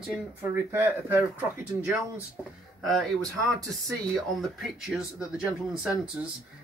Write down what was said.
In for repair, a pair of Crockett and Jones. It was hard to see on the pictures that the gentleman sent us.